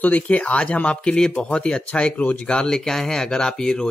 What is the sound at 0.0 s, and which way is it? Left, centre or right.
Speech, left.